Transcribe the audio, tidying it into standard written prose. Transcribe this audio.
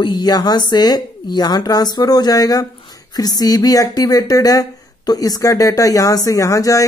यहां से यहां ट्रांसफर हो जाएगा। फिर सी भी एक्टिवेटेड है तो इसका डेटा यहां से यहां जाएगा।